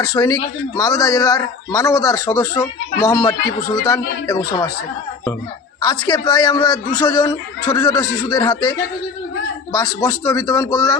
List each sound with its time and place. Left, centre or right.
0.0 s a man's voice: centre
5.8 s a man's voice: centre
9.7 s a man's voice: centre